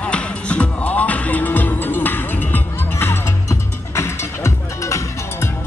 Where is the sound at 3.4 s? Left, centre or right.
Left.